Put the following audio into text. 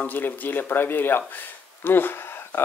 деле в деле проверял. Ну,